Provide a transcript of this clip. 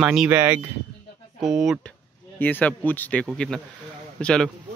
Money bag, coat, ये सब कुछ देखो कितना। तो चलो।